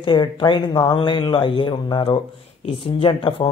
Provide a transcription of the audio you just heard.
Training ఆన్లైన్లో అయ్యే ఉన్నారో ఈ సింజెంటా.